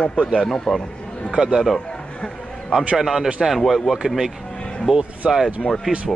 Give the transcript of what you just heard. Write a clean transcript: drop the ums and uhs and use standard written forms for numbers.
Won't put that, no problem. We'll cut that out. I'm trying to understand what could make both sides more peaceful.